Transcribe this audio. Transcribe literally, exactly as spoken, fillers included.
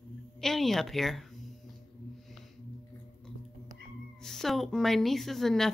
Annie up here. So my nieces and nephews.